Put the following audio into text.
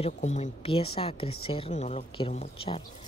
Pero como empieza a crecer, no lo quiero mochar.